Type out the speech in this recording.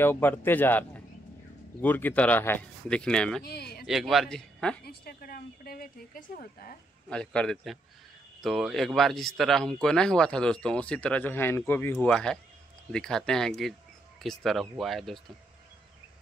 वो बढ़ते जा रहे हैं, गुड़ की तरह है दिखने में। एक बार जी हैं इंस्टाग्राम प्राइवेट है, कैसे होता है? अच्छा कर देते हैं। तो एक बार जिस तरह हमको नहीं हुआ था दोस्तों, उसी तरह जो है इनको भी हुआ है। दिखाते हैं कि किस तरह हुआ है दोस्तों।